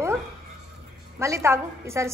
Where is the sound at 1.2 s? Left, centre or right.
Centre.